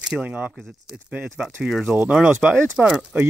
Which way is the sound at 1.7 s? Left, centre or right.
Centre.